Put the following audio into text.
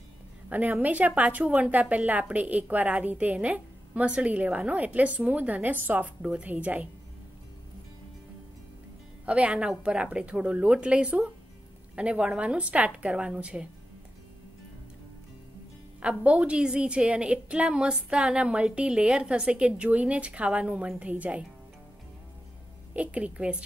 અને હંમેશા પાછું વણતા પહેલાં આપણે એકવાર આ રીતે એને મસળી લેવાનો, એટલે સ્મૂધ અને સોફ્ટ ડો થઈ જાય. હવે આના ઉપર આપણે થોડો લોટ લઈશું અને વણવાનું સ્ટાર્ટ કરવાનું છે. આ બહુ જ ઇઝી છે અને એટલા મસ્ત આના મલ્ટી લેયર થશે કે જોઈને જ ખાવાનું મન થઈ જાય. એક રિક્વેસ્ટ.